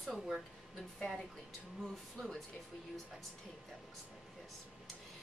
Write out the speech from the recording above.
Work lymphatically to move fluids if we use a tape that looks like this.